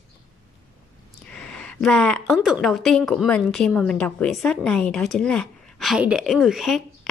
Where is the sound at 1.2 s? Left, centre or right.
Centre.